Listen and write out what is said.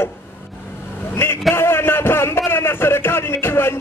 Nikawa napambana na serikali nikiwa.